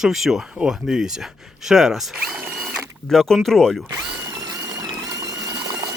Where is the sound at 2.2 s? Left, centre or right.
Right.